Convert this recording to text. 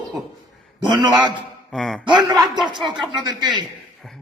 ধন্যবাদ। হ্যাঁ। ধন্যবাদ দর্শক আপনাদেরকে।